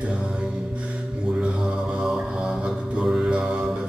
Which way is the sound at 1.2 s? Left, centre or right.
Centre.